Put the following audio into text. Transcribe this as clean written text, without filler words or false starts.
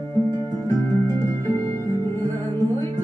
Na noite.